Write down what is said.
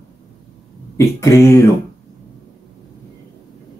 E creram.